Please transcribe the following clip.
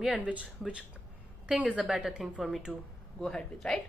me and which thing is the better thing for me to go ahead with, right?